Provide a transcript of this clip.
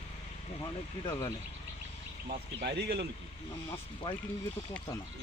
ওখানে কিটা জানে। মাছ কি বাইরে গেল নাকি? না, মাছ বাইরে নিয়ে তো কথা না।